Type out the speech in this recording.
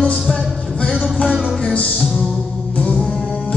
Specchio vedo quello che sono.